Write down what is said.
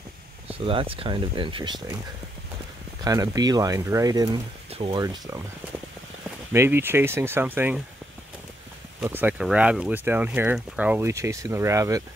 So that's kind of interesting. Kind of beelined right in towards them. Maybe chasing something. Looks like a rabbit was down here, probably chasing the rabbit.